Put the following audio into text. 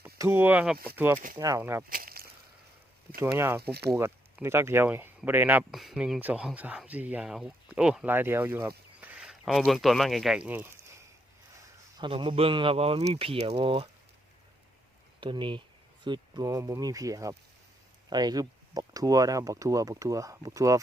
บักถั่วครับ บักถั่วฝักยาวนะครับ บักถั่วยาว ผมปลูกกับในจักแถวนี่ บ่ได้นับ หนึ่ง สอง สาม สี่ ห้า หก โอ้ หลายแถวอยู่ครับ เอามาเบิ่งต้นมันใกล้ๆ นี่ เราต้องมาเบิ่งครับว่ามันมีเพลี้ยบ่ ต้นนี้คือบ่มีเพลี้ยครับ อันนี้คือบักถั่วนะครับ บักถั่ว บักถั่ว บักถั่ว